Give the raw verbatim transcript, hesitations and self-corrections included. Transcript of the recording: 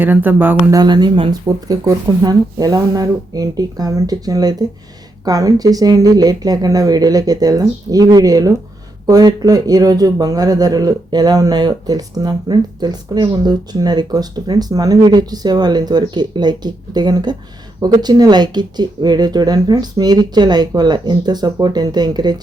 మీరంతా బాగుండాలని మనస్ఫూర్తిగా కోరుకుంటున్నాను. ఎలా ఉన్నారు ఏంటి, కామెంట్ సెక్షన్లో అయితే కామెంట్ చేసేయండి. లేట్ లేకుండా వీడియోలోకి అయితే వెళ్దాం. ఈ వీడియోలో కువైట్లో ఈరోజు బంగారు ధరలు ఎలా ఉన్నాయో తెలుసుకుందాం ఫ్రెండ్స్. తెలుసుకునే ముందు చిన్న రిక్వెస్ట్ ఫ్రెండ్స్, మన వీడియో చూసే వాళ్ళు ఇంతవరకు లైక్ ఇవ్వకపోతే కనుక ఒక చిన్న లైక్ ఇచ్చి వీడియో చూడండి ఫ్రెండ్స్. మీరు ఇచ్చే లైక్ వల్ల ఎంత సపోర్ట్, ఎంత ఎంకరేజ్.